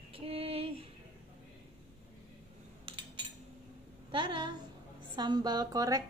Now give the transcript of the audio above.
Oke. Tara, sambal korek.